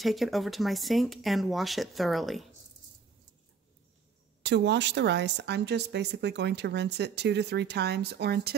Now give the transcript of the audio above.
Take it over to my sink and wash it thoroughly. To wash the rice, I'm just basically going to rinse it 2 to 3 times or until